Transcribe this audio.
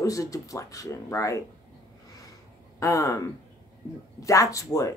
It was a deflection, right? That's what